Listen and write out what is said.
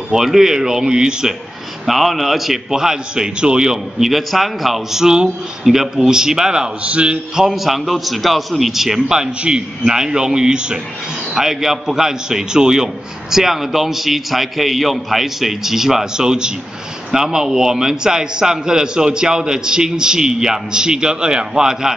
我略溶于水，然后呢，而且不和水作用。你的参考书、你的补习班老师通常都只告诉你前半句难溶于水，还有一个要不和水作用，这样的东西才可以用排水极性法收集。那么我们在上课的时候教的氢气、氧气跟二氧化碳。